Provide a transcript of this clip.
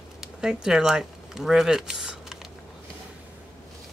I think they're like rivets.